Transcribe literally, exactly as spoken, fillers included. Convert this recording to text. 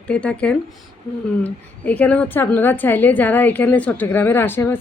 থাকেন। এখানে হচ্ছে আপনারা চাইলে যারা এখানে চট্টগ্রামের আশেপাশে।